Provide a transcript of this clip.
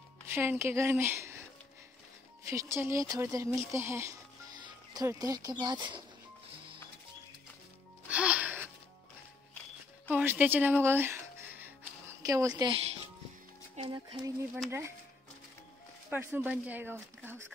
Friend के घर में। फिर चलिए थोड़ी देर मिलते हैं थोड़ी देर के बाद। हाँ। और तेचला का क्या बोलते हैं, ऐनक अभी नहीं बन रहा है, परसों बन जाएगा उनका उसका।